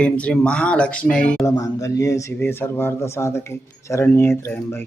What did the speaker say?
శ్రీం శ్రీం మహాలక్ష్మ్యై. మాంగళ్యే శివే సర్వార్థ సాధకే శరణ్యే త్రయంబకే.